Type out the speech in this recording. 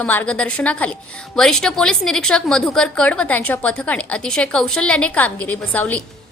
मार्गदर्शनाखाली वरिष्ठ पोलीस निरीक्षक मधुकर कड व त्यांच्या पथकाने अतिशय कौशल्याने कामगिरी बजावली.